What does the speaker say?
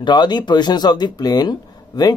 Draw the projections of the plane when